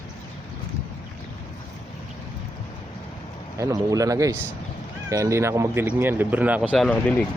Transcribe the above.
Ayun, umuulan na guys. Kaya hindi na ako magdilig niyan. Libre na ako sa ano, dilig.